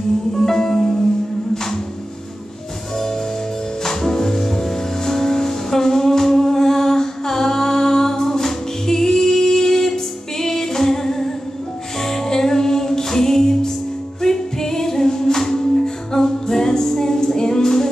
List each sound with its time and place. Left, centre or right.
0.4 s music: centre
3.8 s music: centre